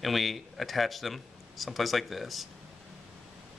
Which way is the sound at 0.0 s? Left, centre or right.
Centre.